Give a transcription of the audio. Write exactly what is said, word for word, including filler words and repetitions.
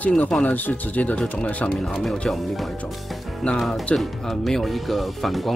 镜的话呢，是直接的就装在上面了啊，没有叫我们另外装。那这里啊，没有一个反光。